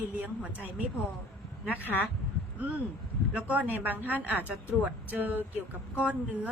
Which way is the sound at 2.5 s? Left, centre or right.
Right.